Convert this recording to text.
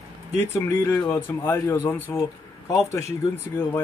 Geht zum Lidl oder zum Aldi oder sonst wo, kauft euch die günstigere Variante.